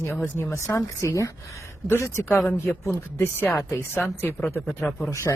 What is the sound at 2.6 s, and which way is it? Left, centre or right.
Speech, left.